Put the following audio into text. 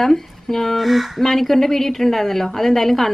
മാനിക്യൂറിന്റെ video ഇട്ടിട്ടുണ്ടായിരുന്നല്ലോ, അതെന്തായാലും കാണണം.